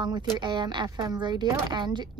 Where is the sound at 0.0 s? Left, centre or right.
Centre.